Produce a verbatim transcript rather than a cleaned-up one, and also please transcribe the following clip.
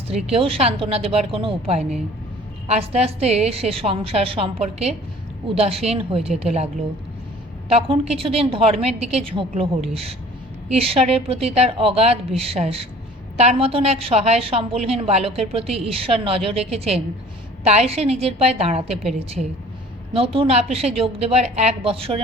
স্ত্রীকেও সান্ত্বনা দেবার কোনো উপায় নেই। আস্তে আস্তে সে সংসার সম্পর্কে উদাসীন হয়ে যেতে লাগলো। তখন কিছুদিন ধর্মের দিকে ঝুঁকল হরিশ। ঈশ্বরের প্রতি তার অগাধ বিশ্বাস। তার মতন এক সহায় সম্বলহীন বালকের প্রতি ঈশ্বর নজর রেখেছেন, তাই সে নিজের পায়ে দাঁড়াতে পেরেছে। নতুন আপিসে যোগ দেবার এক বৎসরের।